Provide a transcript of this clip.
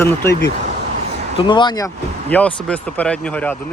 На той бік. Тонування я особисто переднього ряду не